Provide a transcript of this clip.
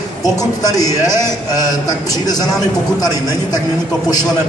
Pokud tady je, tak přijde za námi, pokud tady není, tak my mu to pošleme.